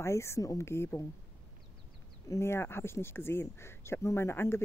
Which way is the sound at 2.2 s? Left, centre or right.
Left.